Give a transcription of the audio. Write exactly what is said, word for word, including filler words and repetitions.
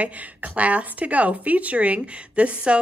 Class to Go, featuring the So